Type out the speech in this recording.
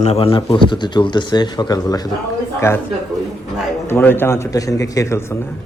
রান্না বান্নার প্রস্তুতি চলতেছে, সকালবেলা শুধু কাজ। তোমার ওই চানাচুরটা সেদিনকে খেয়ে ফেলছো না?